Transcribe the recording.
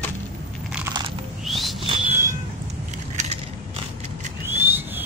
(no speech)